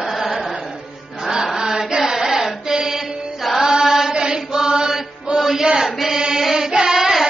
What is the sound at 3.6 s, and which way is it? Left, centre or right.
Chant, centre.